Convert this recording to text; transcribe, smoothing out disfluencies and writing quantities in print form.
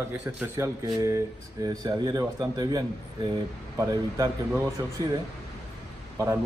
Que es especial, que se adhiere bastante bien para evitar que luego se oxide, para